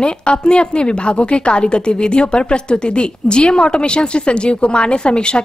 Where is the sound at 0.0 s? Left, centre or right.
Left.